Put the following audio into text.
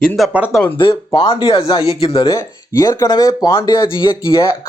இந்த படத்தை வந்து பாண்டியராஜ் தான் இயக்கியிருந்தார். ஏற்கனவே பாண்டியராஜ் இயக்கிய